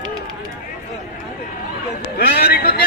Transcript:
Berikutnya.